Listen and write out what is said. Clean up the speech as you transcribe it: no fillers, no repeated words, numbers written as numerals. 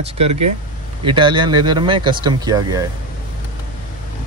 करके Italian leather में custom किया गया है।